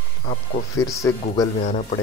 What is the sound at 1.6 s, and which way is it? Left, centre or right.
Speech, left.